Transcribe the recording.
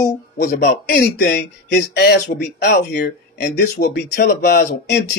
Was about anything, his ass will be out here, and this will be televised on MTV.